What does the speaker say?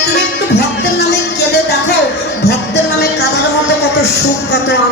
তুমি একটু ভক্তের নামে কেঁদে দেখো, ভক্তের নামে কাদার মতো কত সুখ, কত।